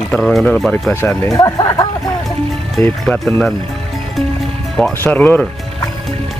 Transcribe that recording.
Ter ngono lho paribasane. Hebat tenan. Pokser, lur.